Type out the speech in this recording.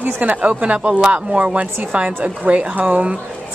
He's going to open up a lot more once he finds a great home.